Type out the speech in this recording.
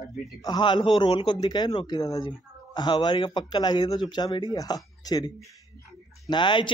हाल हो रोल को दिखाए रोकी दादाजी। हमारी का पक्का लागे तो चुपचाप बैठ गया। चेरी नहीं।